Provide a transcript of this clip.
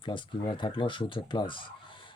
Plus Q R থাকলো, সূত্র plus.